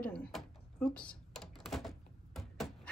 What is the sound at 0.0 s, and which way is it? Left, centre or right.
Typing, centre.